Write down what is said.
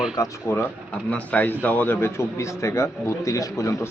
কাজ করা, আপনার সাইজ দেওয়া যাবে 24 থেকে 32 পর্যন্ত।